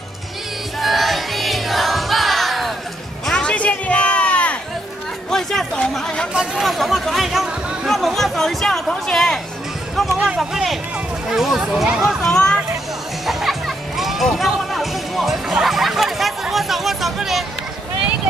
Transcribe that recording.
好，谢谢你们。握一下手嘛，要关心握手，握手，哎，要跟我们握手一下，同学，跟我们握手，快点。握手啊！握手啊！你要握那我跟你握，快点开始握手，握手，快点。